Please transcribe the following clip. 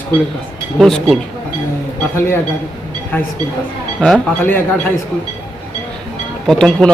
স্কুলের কাছে। কোন school? Pathalia Ghat high school কাছে। হ্যাঁ? পাথালিয়া ঘাট high school. প্রথম কোন?